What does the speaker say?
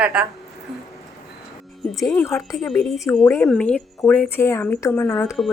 Tata. যেই ঘর থেকে বেরিয়েছি ওরে মেঘ করেছে। আমি তো আমার ননদকে।